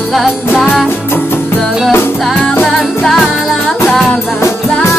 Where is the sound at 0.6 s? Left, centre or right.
Centre.